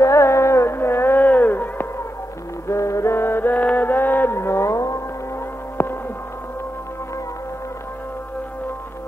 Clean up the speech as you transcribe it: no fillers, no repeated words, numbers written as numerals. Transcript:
No.